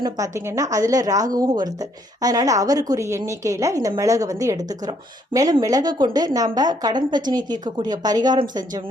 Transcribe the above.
பார்த்தீங்கன்னா அதில் ராகுவும் ஒருத்தர். அதனால் அவருக்கு ஒரு எண்ணிக்கையில் இந்த மிளகை வந்து எடுத்துக்கிறோம். மேலும் மிளகை கொண்டு நாம் கடன் பிரச்சனை தீர்க்கக்கூடிய பரிகாரம் செஞ்சோம்னா.